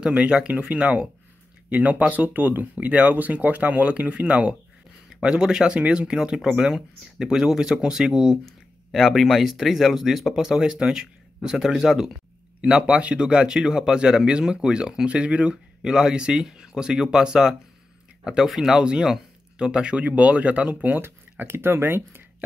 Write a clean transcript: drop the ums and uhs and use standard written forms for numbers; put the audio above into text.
Também já aqui no final, ó. Ele não passou todo. O ideal é você encostar a mola aqui no final, ó. Mas eu vou deixar assim mesmo, que não tem problema. Depois eu vou ver se eu consigo abrir mais 3 elos desses para passar o restante do centralizador. E na parte do gatilho, rapaziada, a mesma coisa, ó. Como vocês viram, eu larguei, conseguiu passar até o finalzinho, ó. Então tá show de bola, já tá no ponto. Aqui também.